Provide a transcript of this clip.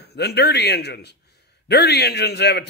than dirty engines. Dirty engines have a